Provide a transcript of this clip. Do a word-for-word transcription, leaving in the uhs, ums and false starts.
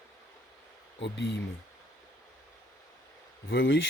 Обійми. Велич.